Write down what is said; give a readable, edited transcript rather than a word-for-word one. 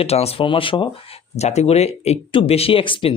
Transformer সহ, যাতে করে একটু বেশি এক্সপেন্স।